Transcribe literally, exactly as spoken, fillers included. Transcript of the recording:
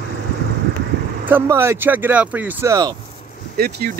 Come by, check it out for yourself. If you